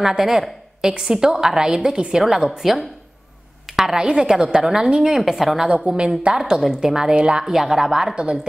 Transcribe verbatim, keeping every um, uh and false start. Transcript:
A tener éxito a raíz de que hicieron la adopción. A raíz de que adoptaron al niño y empezaron a documentar todo el tema de la y a grabar todo el tema.